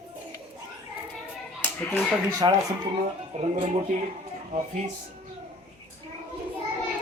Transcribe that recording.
त्याच्यानंतर ही शाळा संपूर्ण रंगरंगोटी, ऑफिस.